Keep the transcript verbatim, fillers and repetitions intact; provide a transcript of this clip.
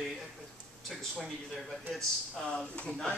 I took a swing at you there, but it's um, nine.